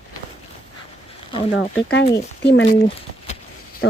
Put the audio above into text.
เอาดอกใกล้ๆที่มัน